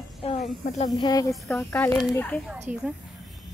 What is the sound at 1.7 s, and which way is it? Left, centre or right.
Speech, centre.